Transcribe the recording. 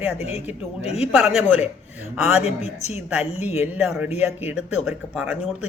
അതിലേക്ക് ട്യൂൺ ചെയ്ത് ഈ പറഞ്ഞ പോലെ ആദ്യം പിച്ചിയും തല്ലി എല്ലാം റെഡിയാക്കി എടുത്ത് അവർക്ക് പറഞ്ഞു കൊടുത്ത്.